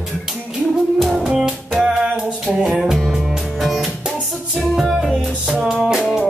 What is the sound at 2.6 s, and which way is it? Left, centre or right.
Music, centre.